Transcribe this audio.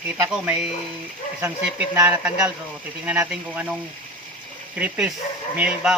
Kita ko may isang sipit na natanggal. So titingnan natin kung anong crayfish, male ba.